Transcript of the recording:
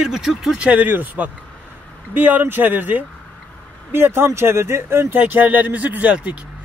1,5 tur çeviriyoruz bak. Bir yarım çevirdi. Bir de tam çevirdi. Ön tekerlerimizi düzelttik.